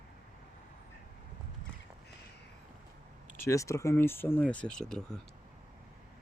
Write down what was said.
Czy jest trochę miejsca? No jest jeszcze trochę.